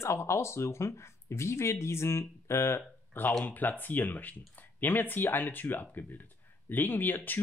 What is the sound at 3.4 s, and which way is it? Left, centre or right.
Speech, left.